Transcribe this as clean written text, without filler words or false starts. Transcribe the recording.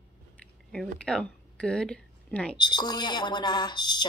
Here we go. Good night. Xkuya' wanahscha.